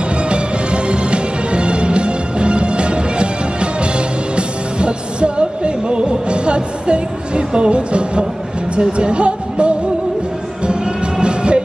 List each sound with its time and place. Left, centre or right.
0.3 s music: right
8.7 s speech: right
10.7 s music: right